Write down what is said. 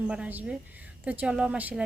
আসবে। তো চলো আমার সেলাই।